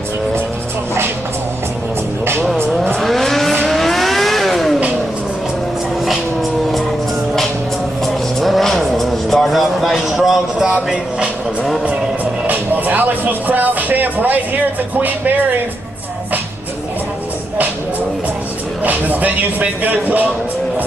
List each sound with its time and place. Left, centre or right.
3.0 s vehicle: centre
8.0 s vehicle: centre
12.4 s music: right
18.9 s music: right